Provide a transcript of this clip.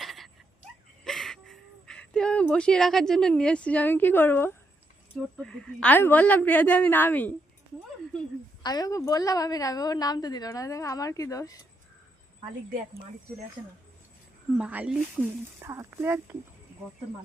তুই আমাকে বসিয়ে রাখার জন্য নিয়ে এসেছিস, আমি কি করবো? আমি বললাম প্রিয়াদি আমি নামি, আমি ওকে বললাম আমি নামি, ও নামতে দিল না, আমার কি দোষ? মালিক দেখ, মালিক চলে আসে না। মালিক নেই থাকলে আর কি। গর্তের মালিক।